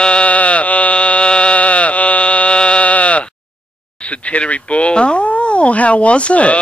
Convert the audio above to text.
Centenary Ball. Oh, how was it?